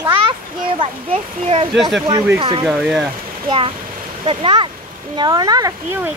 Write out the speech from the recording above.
Last year, but this year just a few weeks ago, yeah. Yeah, but not, no, not a few weeks.